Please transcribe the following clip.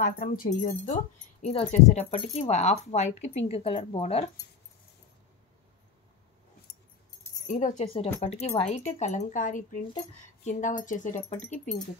మాత్రం చెయ్యొద్దు. ఇది వచ్చేసేటప్పటికి హాఫ్ వైట్కి pink colour border. ఇది వచ్చేసేటప్పటికి వైట్ కలంకారీ ప్రింట్, కింద వచ్చేసేటప్పటికి పింక్.